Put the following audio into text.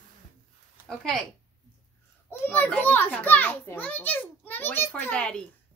Okay. Oh my gosh, guys! Let me just wait for Daddy.